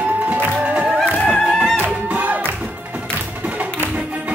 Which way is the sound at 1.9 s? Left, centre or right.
Right.